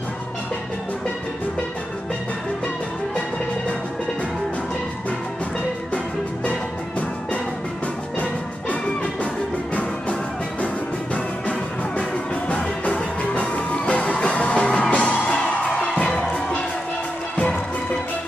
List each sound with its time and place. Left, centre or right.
8.2 s music: left
12.0 s music: left
15.3 s music: left